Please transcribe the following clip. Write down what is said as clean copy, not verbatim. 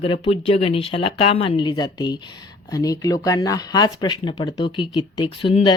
अग्रपूज्य गणेशाला का मानले जाते? अनेक लोकांना हाच प्रश्न पडतो की कित्येक सुंदर.